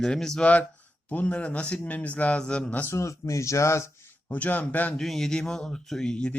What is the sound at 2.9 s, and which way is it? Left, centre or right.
Speech, left.